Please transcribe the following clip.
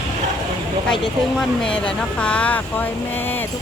ใกล้จะถึงวันแม่แล้วเนาะค่ะขอให้แม่ทุก